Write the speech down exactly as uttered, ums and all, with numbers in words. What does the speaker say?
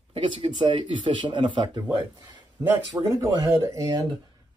I guess you could say, efficient and effective way. Next, we're gonna go ahead and